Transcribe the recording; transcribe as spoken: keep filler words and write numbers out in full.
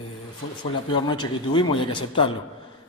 Fue, fue la peor noche que tuvimos y hay que aceptarlo.